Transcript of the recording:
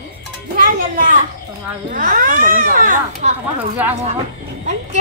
Sao nhìn nè. Tuần này đi học tới bận rộn quá, không có thời gian luôn á. Bánh.